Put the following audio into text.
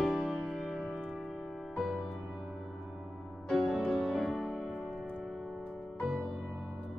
(no speech)